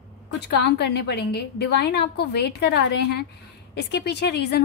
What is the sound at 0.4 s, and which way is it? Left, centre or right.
A woman's voice, left.